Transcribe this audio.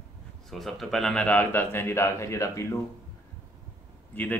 سو سب توں پہلاں میں راگ دس دیاں جی۔ راگ ہے جی ایہدا پیلو، جیہدے